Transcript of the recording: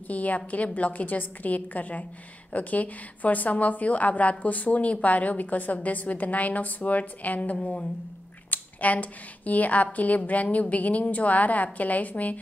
कि ये आपके लिए ब्लॉकेजेस क्रिएट कर रहा है। Okay, for some of you आप रात को सो नहीं पा रहे हो because of this with the Nine of Swords and the Moon. And ये आपके लिए brand new beginning जो आ रहा है आपके लाइफ में।